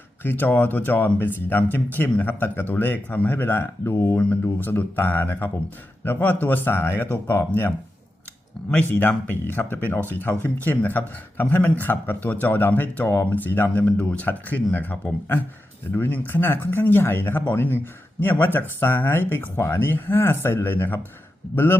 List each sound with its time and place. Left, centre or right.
0.2 s speech: left
8.7 s speech: centre
16.0 s speech: left